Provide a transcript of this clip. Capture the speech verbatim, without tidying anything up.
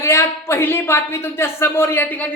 सगळ्यात पहिली बातमी तुमच्या समोर या ठिकाणी.